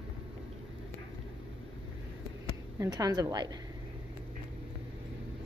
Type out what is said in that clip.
And tons of light.